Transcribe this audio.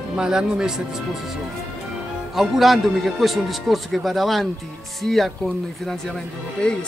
Ma le hanno messe a disposizione. Augurandomi che questo è un discorso che vada avanti sia con i finanziamenti europei.